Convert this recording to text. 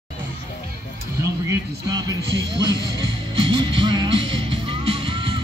Don't forget to stop in and see Cliff's Woodcraft.